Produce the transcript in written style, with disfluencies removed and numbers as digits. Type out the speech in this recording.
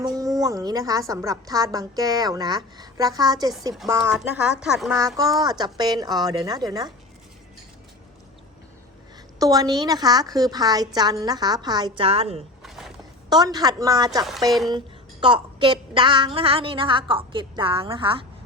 ม่วงๆอย่างนี้นะคะสำหรับธาตุบางแก้วนะ ราคา 70 บาทนะคะ ถัดมาก็จะเป็นเดี๋ยวนะเดี๋ยวนะ ตัวนี้นะคะคือพายจันนะคะพายจัน ต้นถัดมาจะเป็นเกาะเกร็ดด่างนะคะนี่นะคะ เกาะเกร็ดด่างนะคะ